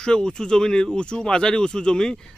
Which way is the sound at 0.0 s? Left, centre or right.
Centre.